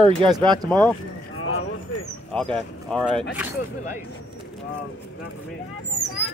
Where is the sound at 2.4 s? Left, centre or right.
Centre.